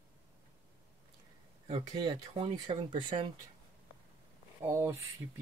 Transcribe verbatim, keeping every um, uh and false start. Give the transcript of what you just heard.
Okay, at twenty-seven percent, all C P